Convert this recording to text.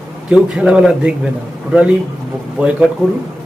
কেউ খেলাবেলা দেখবে না, টোটালি বয়কট করুন।